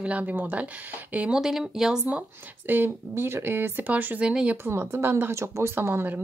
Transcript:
Sevilen bir model. Modelim yazma bir sipariş üzerine yapılmadı. Ben daha çok boş zamanlarımda